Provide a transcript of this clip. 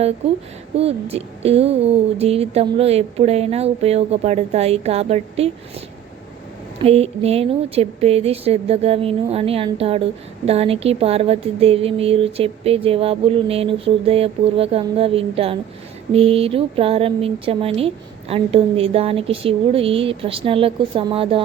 జీవితంలో ఎప్పుడైనా ఉపయోగపడతాయి. కాబట్టి నేను చెప్పేది శ్రద్ధగా విను అని అంటాడు. దానికి పార్వతీదేవి మీరు చెప్పే జవాబులు నేను హృదయపూర్వకంగా వింటాను. మీరు ప్రారంభించమని అంటుంది. దానికి శివుడు ఈ ప్రశ్నలకు సమాధానం.